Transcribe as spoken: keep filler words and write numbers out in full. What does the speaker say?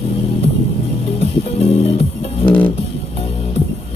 (no speech)